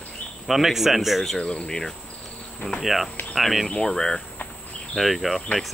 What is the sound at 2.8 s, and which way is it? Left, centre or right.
Speech, centre.